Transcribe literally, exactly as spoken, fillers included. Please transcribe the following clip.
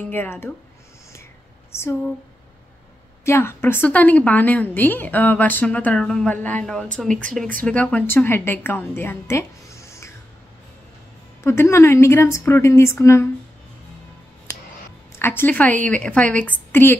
రాదు. So yeah, ప్రస్తుతానికి బాగానే ఉంది. వర్షంలో తడవడం వల్ల and also mixed మిక్స్డ్గా కొంచెం హెడేక్గా ఉంది అంతే. పొద్దున్న మనం ఎన్ని గ్రామ్స్ ప్రోటీన్ తీసుకున్నాం? Actually five five X three.